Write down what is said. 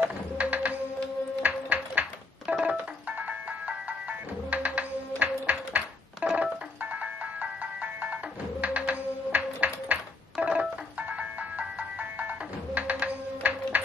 (no speech)